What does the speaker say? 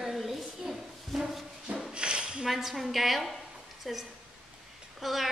Mine's from Gail. It says, "Hello.